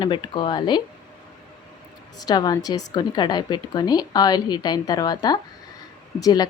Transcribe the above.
పెట్టుకోవాలి. Stove on చేసుకొని కడాయి పెట్టుకొని ఆయిల్ హీట్ అయిన తర్వాత జీలకర్ర.